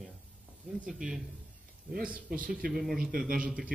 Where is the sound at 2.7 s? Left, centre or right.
Centre.